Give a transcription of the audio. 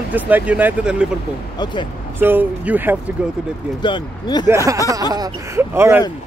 Just like United and Liverpool. Okay. So you have to go to that game. Done. All right. Done.